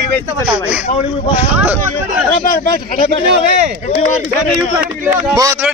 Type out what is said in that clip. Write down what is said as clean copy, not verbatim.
बहुत।